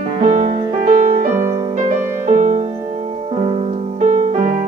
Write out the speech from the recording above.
(no speech)